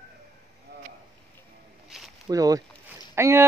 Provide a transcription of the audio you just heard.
Ui rồi. Anh.